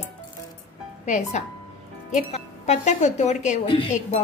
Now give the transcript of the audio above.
वैसा। एक पत्ता को तोड़ के एक।